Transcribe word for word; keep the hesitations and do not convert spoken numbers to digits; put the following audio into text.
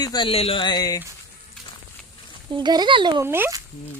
चाललेलो आहे. घरी चाललो मम्मी.